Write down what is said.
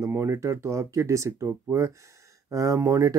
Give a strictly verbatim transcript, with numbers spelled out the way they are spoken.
Monitor, तो आपके desktop पर मॉनिटर।